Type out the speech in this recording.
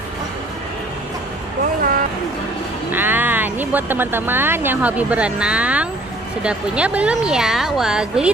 Nah, ini buat teman-teman yang hobi berenang, sudah punya belum ya Wagli